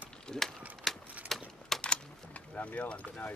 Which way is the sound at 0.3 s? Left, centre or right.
Centre.